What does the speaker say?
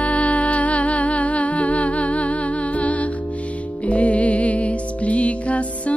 Explicação.